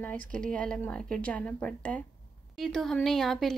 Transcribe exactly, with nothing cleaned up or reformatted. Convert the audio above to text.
इसके लिए अलग मार्केट जाना पड़ता है। ये तो हमने यहाँ पे।